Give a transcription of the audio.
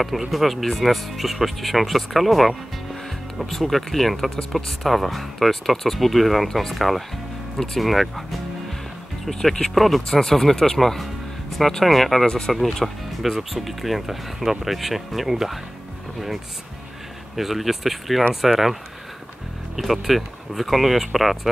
Na tym, żeby wasz biznes w przyszłości się przeskalował, to obsługa klienta to jest podstawa. To jest to, co zbuduje wam tę skalę. Nic innego. Oczywiście jakiś produkt sensowny też ma znaczenie, ale zasadniczo bez obsługi klienta dobrej się nie uda. Więc jeżeli jesteś freelancerem i to ty wykonujesz pracę,